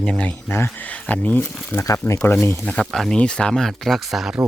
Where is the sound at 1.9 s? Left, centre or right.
Left.